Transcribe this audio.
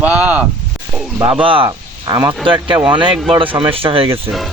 বাবা, আমার তো একটা অনেক বড় সমস্যা হয়ে গেছে।